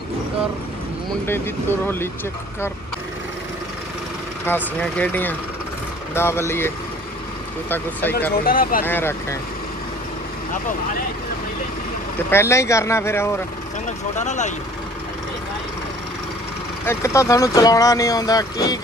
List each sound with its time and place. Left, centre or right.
1.2 s speech: centre
4.5 s speech: centre
8.3 s speech: left
8.8 s speech: centre
12.3 s speech: centre
14.1 s speech: left
16.8 s speech: centre